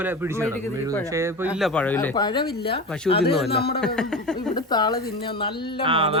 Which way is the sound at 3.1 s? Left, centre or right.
Centre.